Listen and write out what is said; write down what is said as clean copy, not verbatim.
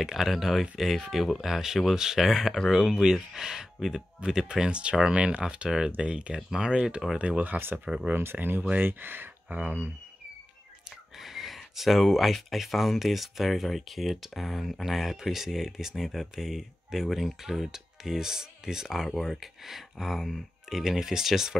I don't know if she will share a room with the Prince Charming after they get married, or they will have separate rooms anyway. So I found this very, very cute, and I appreciate Disney that they would include this artwork, even if it's just for